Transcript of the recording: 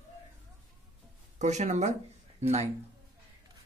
Question number 9।